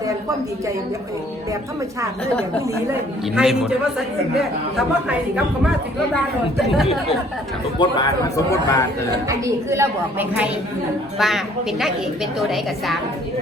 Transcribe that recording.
ดงความดีใจแบบธรรมชาติเลยแบบอีหลีเลย อินได้หมด ให้จนว่าสะอื้นเนี่ยถ้าว่าให้กลับเข้ามาถึงเราได้เลย สมบทบาทสมบทบาท อันนี้คือเราบอกแม่ใครว่าเป็นนางเอกเป็นตัวใดก็สาม